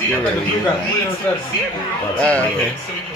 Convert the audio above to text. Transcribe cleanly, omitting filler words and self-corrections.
You're ready. Got 3 interceptions. Okay.